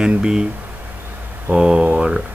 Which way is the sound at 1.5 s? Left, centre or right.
Centre.